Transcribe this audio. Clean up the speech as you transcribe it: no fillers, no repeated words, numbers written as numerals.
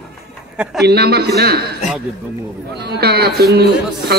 3 number sina. Wngkha chwng.